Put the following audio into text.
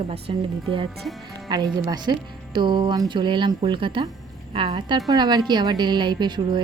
বাস স্ট্যান্ডে দিতে যাচ্ছে। আর এই যে বাসে, তো আমি চলে এলাম কলকাতা। আর তারপর আবার কি, আবার ডেলি লাইফে শুরু হয়ে।